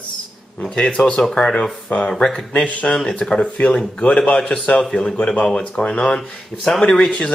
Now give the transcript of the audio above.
Okay, it's also a card of recognition. It's a card of feeling good about yourself, feeling good about what's going on. If somebody reaches